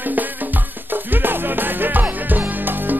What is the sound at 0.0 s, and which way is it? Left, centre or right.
Music, right.